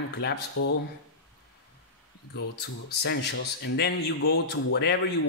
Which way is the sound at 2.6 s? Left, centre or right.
Left.